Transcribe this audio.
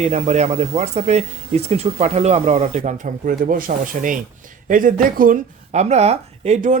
এই নাম্বারে আমাদের হোয়াটসঅ্যাপে স্ক্রিনশট পাঠালেও আমরা অর্ডারটি কনফার্ম করে দেবো, সমস্যা নেই। এই যে দেখুন, আমরা এই ড্রোন।